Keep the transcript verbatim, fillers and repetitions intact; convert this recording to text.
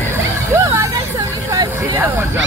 Woo, I got seventy-five too.